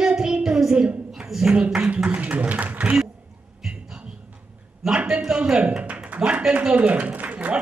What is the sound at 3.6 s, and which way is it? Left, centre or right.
Music, centre.